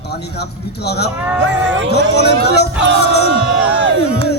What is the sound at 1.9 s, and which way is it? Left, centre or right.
Speech, left.